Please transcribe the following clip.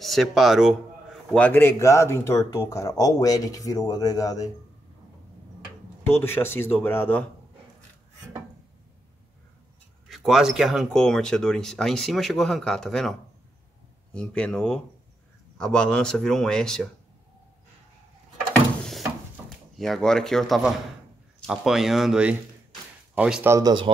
Separou. O agregado entortou, cara. Ó o L que virou o agregado aí. Todo o chassi dobrado, ó. Quase que arrancou o amortecedor. Aí em cima chegou a arrancar, tá vendo? Ó? Empenou. A balança virou um S, ó. E agora que eu tava apanhando aí. Olha o estado das rodas.